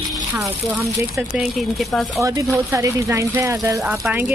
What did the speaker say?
हाँ, तो हम देख सकते हैं कि इनके पास और भी बहुत सारे डिज़ाइन हैं। अगर आप आएंगे।